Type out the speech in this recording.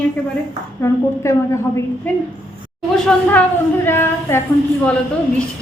একেবারে, কারণ করতে আমাকে হবেই, তাই না? শুভ সন্ধ্যা বন্ধুরা। তো এখন কি বলতো, বৃষ্টি।